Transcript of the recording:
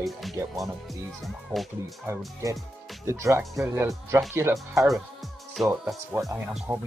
And get one of these, and hopefully I would get the Dracula parrot. So that's what I am hoping.